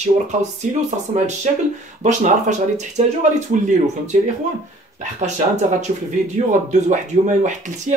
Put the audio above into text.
شي ورقة وستيلو ترسم هذا الشكل باش نعرف اش غادي تحتاجو غادي تولي له، فهمتي الاخوان؟ لحقاش انت غتشوف الفيديو غدوز واحد يومين واحد 3 أيام.